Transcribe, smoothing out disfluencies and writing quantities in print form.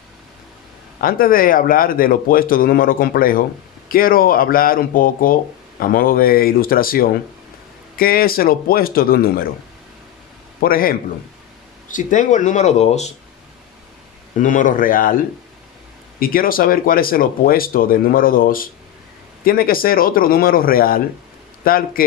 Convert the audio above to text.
Antes de hablar del opuesto de un número complejo, quiero hablar un poco, a modo de ilustración, qué es el opuesto de un número. Por ejemplo, si tengo el número 2, un número real, y quiero saber cuál es el opuesto del número 2, tiene que ser otro número real, tal que